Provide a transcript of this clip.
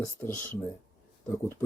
Страшне. Так от.